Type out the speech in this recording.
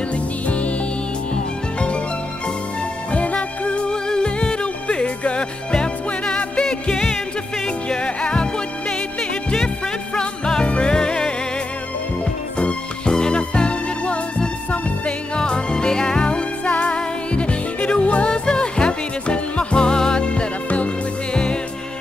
Need. When I grew a little bigger, that's when I began to figure out what made me different from my friends. And I found it wasn't something on the outside, it was the happiness in my heart that I felt within.